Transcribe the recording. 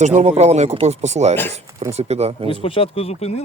Це ж норма права, на яку посилаєтесь. В принципі, да. Ви спочатку зупинили.